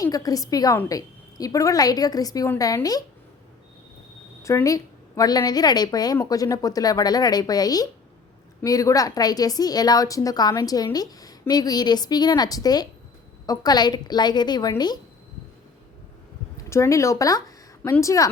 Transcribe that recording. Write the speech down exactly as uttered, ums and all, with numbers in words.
ఇంకా క్రిస్పీగా ఉంటాయి. ఇప్పుడు కూడా లైట్గా క్రిస్పీగా ఉంటాయండి. చూడండి, వడలు అనేది రెడీ అయిపోయాయి. మొక్కజొన్న పొత్తుల వడలు రెడీ అయిపోయాయి. మీరు కూడా ట్రై చేసి ఎలా వచ్చిందో కామెంట్ చేయండి. మీకు ఈ రెసిపీ నచ్చితే ఒక్క లైట్ లైక్ అయితే ఇవ్వండి. చూడండి, లోపల మంచిగా.